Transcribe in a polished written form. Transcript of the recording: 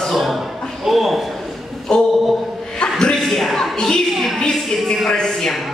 О. О. Друзья, есть библейская цифра 7.